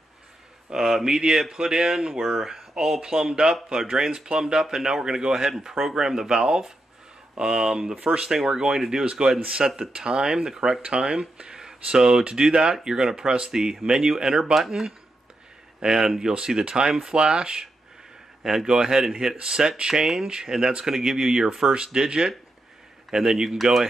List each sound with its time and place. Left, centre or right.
0.7 s speech: centre
9.0 s speech: right
10.9 s speech: right; by 23.9 s centre